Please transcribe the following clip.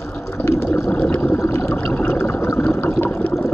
(no speech)